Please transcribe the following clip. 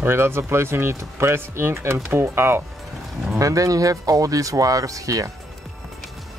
Okay, that's the place you need to press in and pull out. And then you have all these wires here.